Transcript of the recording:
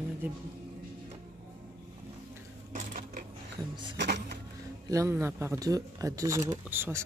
On a des bons. Comme ça. Là, on en a par deux à 2,60 €.